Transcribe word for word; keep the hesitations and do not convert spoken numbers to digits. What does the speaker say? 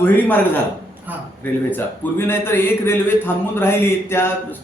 दुहेरी मार्ग झाला हा. रेल्वेचा. पूर्वी नाही तर एक रेल्वे थांबून राहिली त्या.